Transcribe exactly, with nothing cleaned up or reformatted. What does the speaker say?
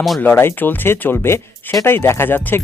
এমন লড়াই চলছে, চলবে, সেটাই দেখা যাচ্ছে।